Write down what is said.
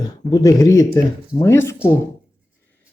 Буде гріти миску.